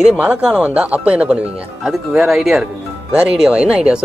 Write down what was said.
இதே மழை காலம் வந்தா அப்ப என்ன பண்ணுவீங்க? அதுக்கு வேற ஐடியா இருக்குங்க. வேற ஐடியாவா? என்ன ஐடியா?